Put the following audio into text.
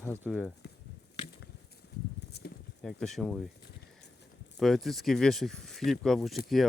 Żartuję. Jak to się mówi? Poetycki wierszyk Filipka Włóczykija.